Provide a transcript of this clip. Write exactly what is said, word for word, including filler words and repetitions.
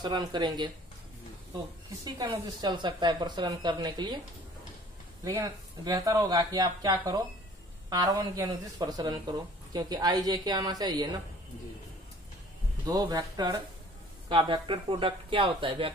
प्रसरण करेंगे तो किसी का अनुदिश चल सकता है प्रसरण करने के लिए, लेकिन बेहतर होगा कि आप क्या करो, आर वन के अनुदिश प्रसरण करो, क्योंकि आई जे के आना चाहिए ना। दो वेक्टर का वेक्टर प्रोडक्ट क्या होता है?